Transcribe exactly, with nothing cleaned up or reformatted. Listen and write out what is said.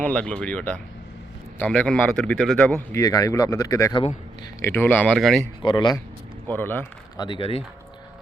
কেমন লাগলো ভিডিওটা? তো আমরা এখন মারুতির ভিতরে যাব, গিয়ে গাড়িগুলো আপনাদেরকে দেখাবো। এটা হলো আমার গাড়ি করলা, করলা আদি গাড়ি।